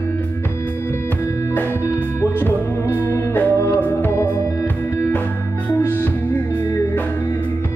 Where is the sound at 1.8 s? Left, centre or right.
Left.